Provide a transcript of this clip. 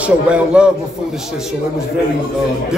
Show well love before this shit, so it was very.